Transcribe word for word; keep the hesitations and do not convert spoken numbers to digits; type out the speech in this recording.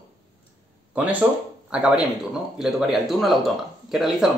Con eso acabaría mi turno y le tocaría el turno al automa, que realiza lo